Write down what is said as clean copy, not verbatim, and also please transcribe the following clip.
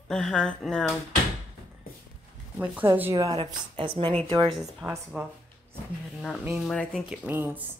Uh-huh, no. We close you out of as many doors as possible. It better not mean what I think it means.